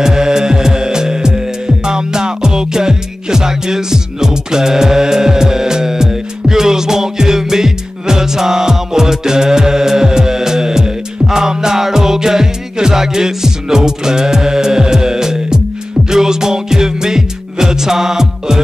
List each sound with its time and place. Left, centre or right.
0.0 s music: centre